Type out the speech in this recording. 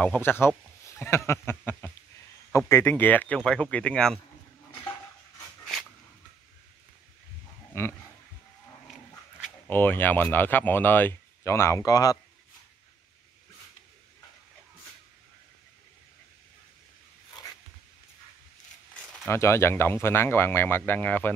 Hút sắt hút. Hút kỳ tiếng Việt chứ không phải hút kỳ tiếng Anh. Ừ. Ôi, nhà mình ở khắp mọi nơi, chỗ nào cũng có hết. Nó cho nó vận động phơi nắng các bạn, mèo mật đang phơi.